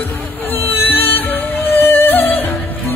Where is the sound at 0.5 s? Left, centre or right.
Left.